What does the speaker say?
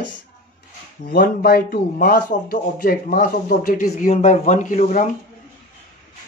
1 by 2 mass of the object. Mass of the object is given by 1 kilogram.